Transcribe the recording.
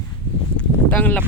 Ito ang.